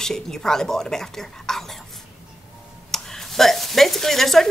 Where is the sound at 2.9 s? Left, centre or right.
Centre.